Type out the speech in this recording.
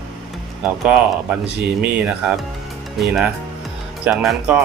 แล้วก็บัญชีมี่นะครับ นี่นะ จากนั้นก็